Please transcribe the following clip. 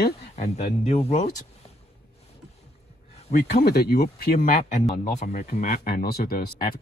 And the new road. We come with the European map and North American map and also the African.